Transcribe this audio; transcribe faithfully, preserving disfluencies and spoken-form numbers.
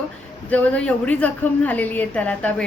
जवळजवळ एवढी जखम झालेली आहे त्याला आता.